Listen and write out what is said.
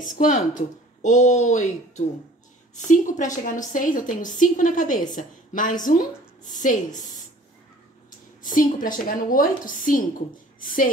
Quanto? 8. 5 para chegar no 6, eu tenho 5 na cabeça. Mais 1, 6. 5 para chegar no 8, 5. 6.